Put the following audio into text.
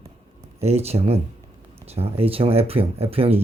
H형은, 자, H형은 F형, F형이.